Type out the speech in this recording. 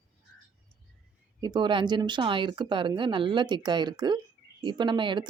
இப்போ ஒரு 5 நிமிஷம் ஆயிருக்கு பாருங்கள், நல்லா திக்காக இருக்குது. இப்போ நம்ம எடுத்து